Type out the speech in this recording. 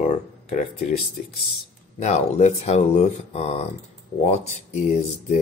Characteristics. Now let's have a look on what is the